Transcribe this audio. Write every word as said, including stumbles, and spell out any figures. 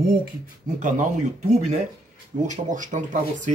No canal no YouTube, né? E hoje estou mostrando para vocês.